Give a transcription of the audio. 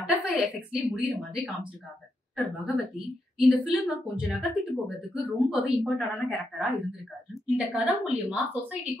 Butterfly எஃபெக்ட்ஸ்லயே முடியிற மாதிரி காமிச்சிருக்காங்க. டாக்டர் பகவதி இந்த பிலிம கொஞ்சம் நகர்த்திட்டு போகிறதுக்கு ரொம்பவே இம்பார்ட்டன்டான கேரக்டரா இருந்திருக்காரு. இந்த கதை மூலியமா சொசைட்டிக்கு